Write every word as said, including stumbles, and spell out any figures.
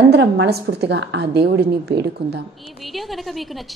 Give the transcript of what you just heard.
అందరం మనస్ఫూర్తిగా ఆ దేవుడిని వేడుకుందాం. ఈ వీడియో కనుక మీకు నచ్చి